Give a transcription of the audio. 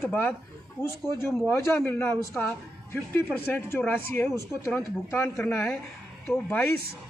बाद उसको जो मुआवजा मिलना है उसका 50% जो राशि है उसको तुरंत भुगतान करना है। तो 22।